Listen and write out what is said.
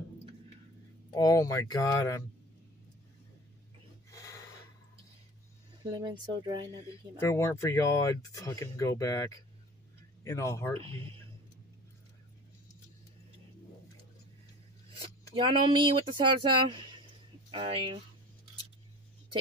Oh my god, I'm... Lemon's so dry, nothing came out. If it weren't for y'all, I'd fucking go back in a heartbeat. Y'all know me with the salsa. I